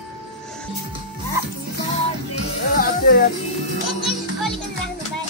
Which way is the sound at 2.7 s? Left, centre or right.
Left.